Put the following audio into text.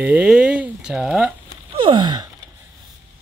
자.